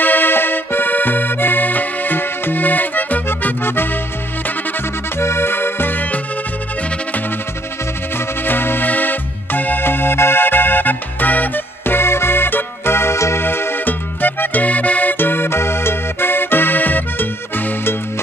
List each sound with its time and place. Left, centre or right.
0.0 s accordion: left
3.6 s music: left
5.1 s music: left
8.5 s music: left
13.4 s music: left
13.8 s music: left